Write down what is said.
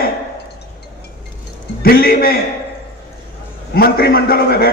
दिल्ली में मंत्रिमंडलों में बैठ।